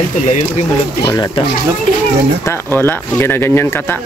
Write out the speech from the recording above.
Wala ta. Ta, wala. Ginaganyan ka ta.